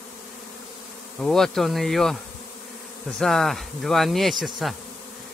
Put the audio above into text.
Вот он ее за 2 месяца.